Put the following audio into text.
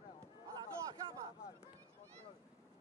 Ala, no, a cama.